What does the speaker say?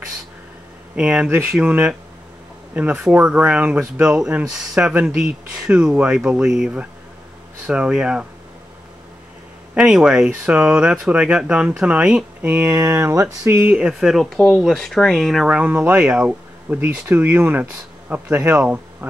And this unit in the foreground was built in 72, I believe. So, yeah. Anyway, so that's what I got done tonight. And let's see if it'll pull this train around the layout with these two units up the hill.